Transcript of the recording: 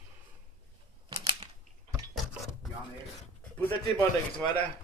Put that tape on there, Savannah.